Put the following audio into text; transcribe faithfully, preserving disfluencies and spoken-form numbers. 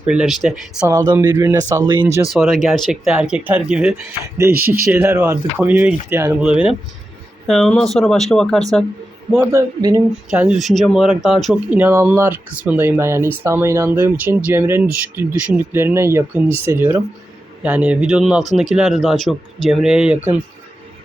Espriler işte sanaldan birbirine sallayınca sonra gerçekte erkekler gibi değişik şeyler vardı. Komiğime gitti yani bu da benim. Ee, Ondan sonra başka bakarsak, bu arada benim kendi düşüncem olarak daha çok inananlar kısmındayım ben. Yani İslam'a inandığım için Cemre'nin düşündüklerine yakın hissediyorum. Yani videonun altındakiler de daha çok Cemre'ye yakın.